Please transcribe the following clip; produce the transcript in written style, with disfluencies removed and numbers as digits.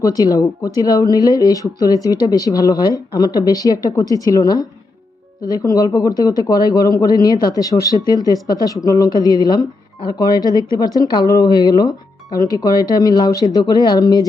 কচি লাউ। কচি লাউ নিলে এই শুক্তো রেসিপিটা বেশি ভালো হয়। আমারটা বেশি একটা কচি ছিল না। তো দেখুন, গল্প করতে করতে কড়াই গরম করে নিয়ে তাতে সর্ষের তেল, তেজপাতা, শুকনো লঙ্কা দিয়ে দিলাম। আর কড়াইটা দেখতে পাচ্ছেন কালো হয়ে গেল, কারণ কি কড়াইটা আমি লাউ সেদ্ধ করে আর মেজে।